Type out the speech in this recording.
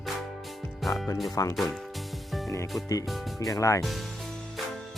พระเพิ่นอยู่ฝั่งพุ่น อันนี้กุฏิเรียงราย